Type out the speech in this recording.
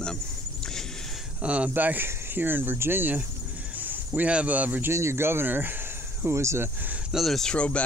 Them. Back here in Virginia, we have a Virginia governor who is another throwback.